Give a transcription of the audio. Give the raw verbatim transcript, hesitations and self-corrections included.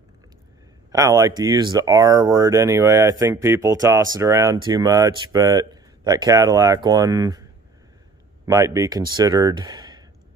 I don't like to use the R word anyway. I think people toss it around too much, but that Cadillac one might be considered.